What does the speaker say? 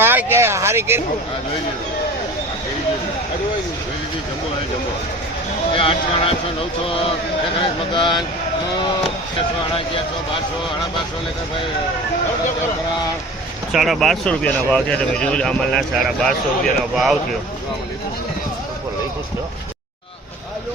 કે હારી કરી. આ જોઈ લીધું, આ કેરી જોઈ લીધી, જોઈ લીધી. જમ્બો હે જમ્બો. એ 800, 850, 900, એક મકાન 600, 1150, 1200, 1250 લેકર ભાઈ. 1250 રૂપિયાનો ભાવ છે. તમે જોયું, આ માલના 1250 રૂપિયાનો ભાવ થયો. ઉપર લખ્યું જ છે.